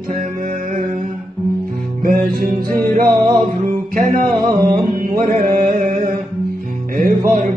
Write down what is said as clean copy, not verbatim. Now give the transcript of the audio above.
Te me. Bejin zirav rûkenam were, êvar.